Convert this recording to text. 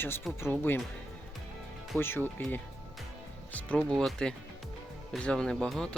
Зараз попробуємо. Хочу і спробувати. Взяв небагато.